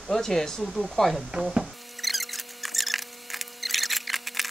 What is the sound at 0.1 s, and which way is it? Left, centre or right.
Speech, centre.